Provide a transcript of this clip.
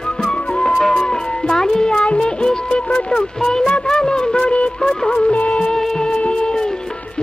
বাড়ি আইলে ইষ্টি কুটুম, এই না ধানের গুড়ি কুটুম রে।